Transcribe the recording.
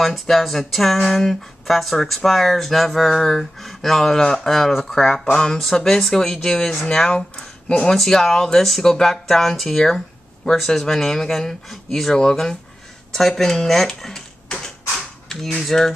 1, 2010, password expires, never, and all that other crap. So basically what you do is now, once you got all this, you go back down to here, where it says my name again, user Logan. Type in net user.